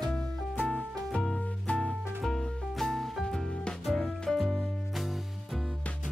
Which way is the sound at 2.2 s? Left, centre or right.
Centre.